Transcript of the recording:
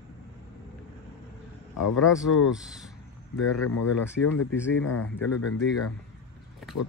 Abrazos de remodelación de piscina. Dios les bendiga.